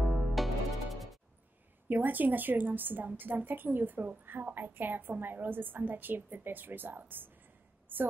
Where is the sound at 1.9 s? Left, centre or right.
Right.